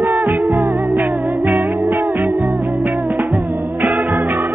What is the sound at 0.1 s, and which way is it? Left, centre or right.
Music, right.